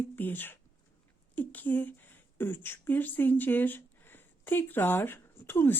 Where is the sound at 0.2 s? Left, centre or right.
Left.